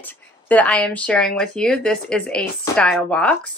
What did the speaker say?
That I am sharing with you. This is a Stylebox.